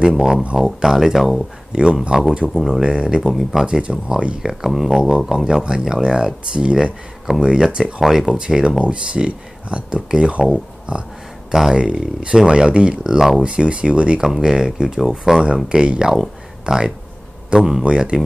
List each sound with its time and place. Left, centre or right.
0.1 s speech: centre
1.7 s speech: centre
2.5 s speech: centre
2.8 s speech: centre
4.4 s speech: centre
17.8 s speech: centre